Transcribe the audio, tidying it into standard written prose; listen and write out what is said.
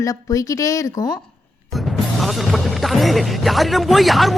உள்ள போய்கிட்டே இருக்கும். அவசரப்பட்டு விட்டானே, யாரிடம் போய் யார்?